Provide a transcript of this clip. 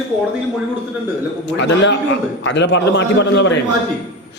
കോടതിയിൽ മൊഴി കൊടുത്തിട്ടുണ്ട്. അല്ല, മൊഴി അതല്ല, മാറ്റിയിട്ടുണ്ട്. അതല്ല പറഞ്ഞ് മാറ്റി പറഞ്ഞെന്നാ പറയുന്നത്. മാറ്റി.